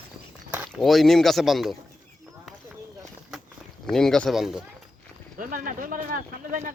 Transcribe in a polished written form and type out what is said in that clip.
ওই নিম গাছে বান্ধ, নিম গাছে বান্ধ।